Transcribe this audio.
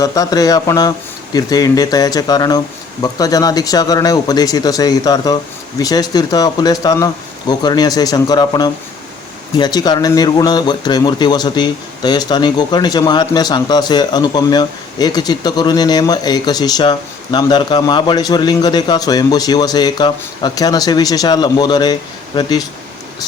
दत्तात्रेय आपण तीर्थे इंडे तयाचे कारण. भक्तजना दीक्षा करणे उपदेशित असे हितार्थ. विशेष तीर्थ आपुले स्थान गोकर्णी असे शंकर आपण. याची कारणे निर्गुण त्रयमूर्ती वसती तयस्थानी. गोकर्णीचे महात्म्य सांगता असे अनुपम्य. एक चित्त करुनी नेम एक शिष्या नामधारका. महाबळेश्वर लिंग देखा स्वयंभू शिव असे एका. आख्यान असे विशेषा लंबोदरे प्रति.